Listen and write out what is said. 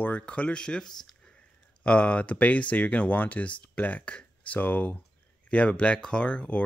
For Colorshifts, the base that you're going to want is black. So if you have a black car or